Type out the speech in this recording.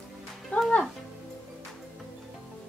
Olá.